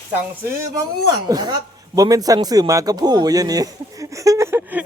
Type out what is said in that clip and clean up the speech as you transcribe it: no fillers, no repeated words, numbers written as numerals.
สั่งซื้อมะม่วงนะครับ บ่แม่นสั่งซื้อหมากกระพู้บ่เดี๋ยวนี้